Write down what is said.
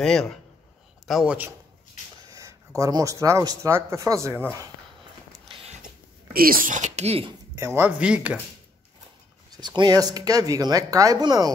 Bem, ó. Tá ótimo. Agora mostrar o estrago que tá fazendo, ó. Isso aqui é uma viga. Vocês conhecem o que que é viga, não é caibo não.